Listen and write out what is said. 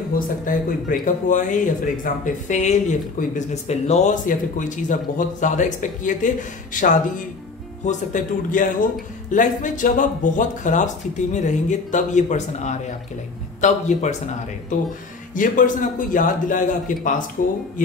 हो सकता है कोई ब्रेकअप हुआ है, या फिर एग्जाम पे फेल, या फिर कोई बिजनेस पे लॉस, या फिर कोई चीज़ आप बहुत ज़्यादा एक्सपेक्ट किए थे, शादी हो सकता है टूट गया हो। लाइफ में जब आप बहुत खराब स्थिति में रहेंगे तब ये पर्सन आ रहे हैं आपके लाइफ में, तब ये पर्सन आ रहे हैं। तो ये पर्सन आपको याद दिलाएगा आपके पास्ट को, ये।